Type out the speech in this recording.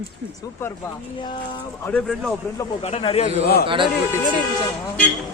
சூப்பர்ப்பா. அப்படியே ஃப்ரெண்ட்ல போ, கடை நிறைய இருக்கு, வா. கடை போட்டுச்சு.